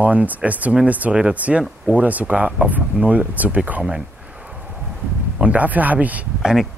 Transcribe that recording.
Und es zumindest zu reduzieren oder sogar auf Null zu bekommen. Und dafür habe ich eine